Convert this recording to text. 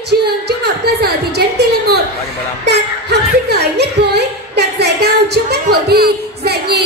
Trường Trung học cơ sở thị trấn Tuy Lương 1 đạt học sinh giỏi nhất khối, đạt giải cao trong các hội thi, giải nhì.